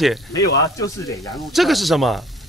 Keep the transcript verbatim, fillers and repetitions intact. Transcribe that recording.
没有啊，就是点羊肉。这个是什么？